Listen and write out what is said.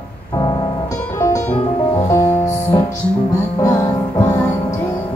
Searching but not finding.